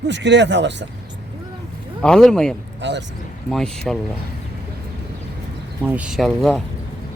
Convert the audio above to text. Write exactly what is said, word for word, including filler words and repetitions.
altmış kilo et alırsın. Alır mıyım? Alırsın. Maşallah. Maşallah.